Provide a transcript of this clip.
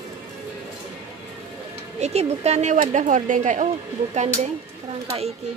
Iki bukannya wadah hordeng kayak, oh bukan deng, kerangka iki.